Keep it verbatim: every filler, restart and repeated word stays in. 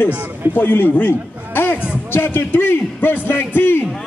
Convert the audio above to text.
This before you leave, read. Acts chapter three, verse nineteen.